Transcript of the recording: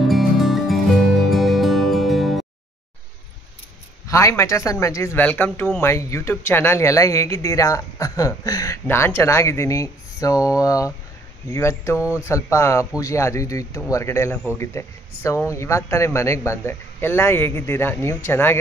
Hi ಮಚಸ್ and ಮಚೀಸ್, welcome to my YouTube channel. ಎಲ್ಲ ಹೇಗಿದ್ದೀರಾ? ನಾನು ಚೆನ್ನಾಗಿದ್ದೀನಿ. ಸೊ ಇವತ್ತು ಸ್ವಲ್ಪ ಪೂಜೆ ಅದು ಇದು ಇತ್ತು, ಹೊರಗಡೆ ಎಲ್ಲ ಹೋಗಿದ್ದೆ. ಸೊ ಇವಾಗ ತಾನೇ ಮನೆಗೆ ಬಂದೆ. ಎಲ್ಲ ಹೇಗಿದ್ದೀರಾ ನೀವು? ಚೆನ್ನಾಗಿ.